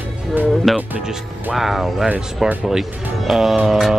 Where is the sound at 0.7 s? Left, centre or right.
Centre.